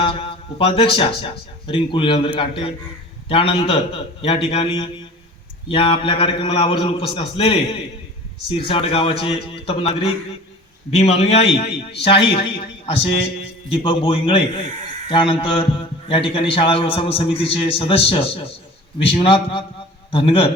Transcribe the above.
उपाध्यक्षा रिंकू लीलाधर काटे, त्यानंतर या ठिकाणी या आपल्या कार्यक्रमाला आवर्जून उपस्थित असलेले सिरसाट गावाचे उत्तम नागरिक, भीम अनुयायी, शाहीर असे दीपक बोईंगळे, त्यानंतर या ठिकाणी शाळा व्यवस्थापन समितीचे सदस्य विश्वनाथ धनगर.